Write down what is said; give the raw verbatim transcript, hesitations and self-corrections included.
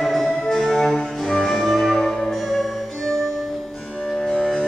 (no speech)